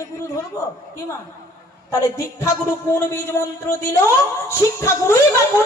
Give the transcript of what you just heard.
গুরু ধরবো কি মা? তাহলে দীক্ষা গুরু কোন বীজ মন্ত্র দিল, শিক্ষা গুরুই বা কোন?